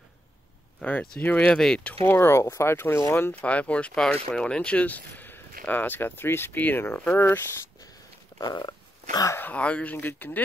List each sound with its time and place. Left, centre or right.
0.7 s speech: centre
1.5 s speech: centre
1.8 s speech: centre
2.1 s speech: left
3.3 s speech: centre
8.4 s a sound: left
9.4 s speech: centre